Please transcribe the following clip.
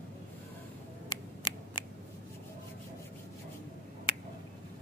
(no speech)